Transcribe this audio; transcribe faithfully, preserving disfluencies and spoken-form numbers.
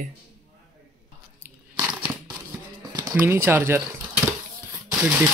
Mini charger.